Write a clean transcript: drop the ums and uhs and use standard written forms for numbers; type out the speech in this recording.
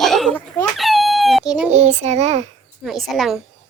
Laki kuya. Laki ng isa na. Isa lang.